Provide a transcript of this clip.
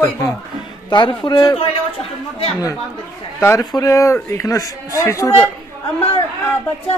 তারপরে এখানে শিশুর আমার বাচ্চা।